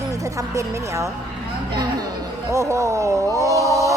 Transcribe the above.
เธอทำเป็นไหมเหนียว โอ้โห